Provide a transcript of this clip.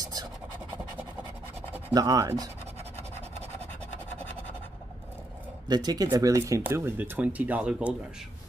The odds. The ticket that really came through was the $20 Gold Rush.